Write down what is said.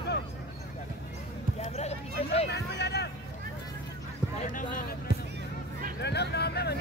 Camera के पीछे से।